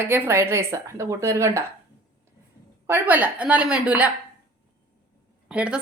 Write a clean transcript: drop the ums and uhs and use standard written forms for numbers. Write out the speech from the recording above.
Fried റൈസാണ്. എന്റെ കൂട്ടുകാർ കണ്ട, കുഴപ്പമില്ല, എന്നാലും വേണ്ടൂല. എടുത്ത.